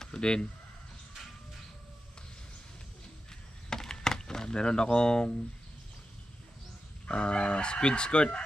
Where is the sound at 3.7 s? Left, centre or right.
Centre.